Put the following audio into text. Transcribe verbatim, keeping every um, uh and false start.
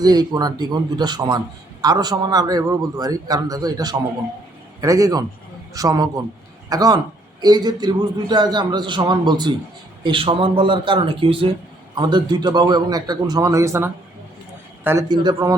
যে এই কোণ আর ডি কোণ দুইটা সমান। আরও সমান আমরা এভাবে বলতে পারি, কারণ দেখো এটা সমকোণ, এটা কি কোণ? সমকোণ। এখন এই যে ত্রিভুজ দুইটা যে আমরা যে সমান বলছি, এই সমান বলার কারণে কি হয়েছে? আমাদের দুইটা বাহু এবং একটা কোণ সমান হয়ে গেছে না? তাহলে তিনটা প্রমাণ।